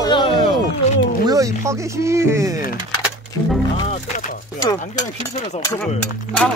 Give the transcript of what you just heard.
뭐야 이 파괴신. 아, 큰일났다. 안경에 김철에서 없어 보여요.